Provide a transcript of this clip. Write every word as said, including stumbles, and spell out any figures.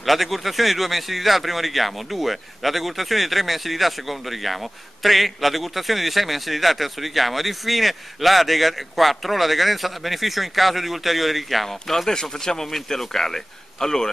La decurtazione di due mensilità al primo richiamo, due. La decurtazione di tre mensilità al secondo richiamo, tre. La decurtazione di sei mensilità al terzo richiamo ed infine la quattro. La decadenza dal beneficio in caso di ulteriore richiamo. No, adesso facciamo mente locale. Allora,